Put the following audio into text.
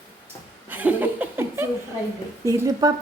Il est pas.